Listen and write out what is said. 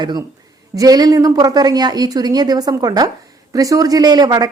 ജയിലിൽ നിന്നും പുറത്തിറങ്ങിയ ഈ ചുരുങ്ങിയ ദിവസം കൊണ്ട് തൃശൂർ ജില്ലയിലെ.